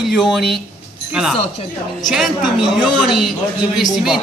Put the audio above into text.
Milioni. Allora, Che so 100 milioni? 100 milioni di investimento.